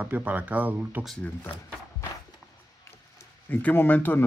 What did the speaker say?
Para cada adulto occidental. ¿En qué momento de